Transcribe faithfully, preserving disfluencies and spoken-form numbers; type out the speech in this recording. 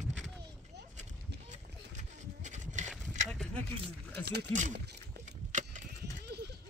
نکی نکی ازیتی بود.